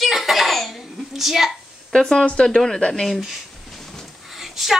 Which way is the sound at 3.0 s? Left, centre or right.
Centre.